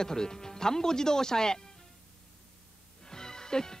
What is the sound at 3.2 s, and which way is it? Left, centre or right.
Music, centre.